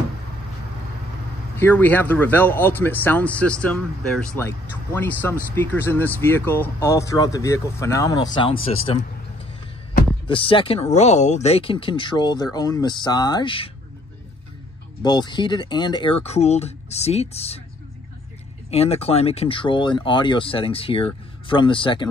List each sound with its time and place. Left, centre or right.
1.6 s speech: centre
15.0 s speech: centre
18.7 s speech: centre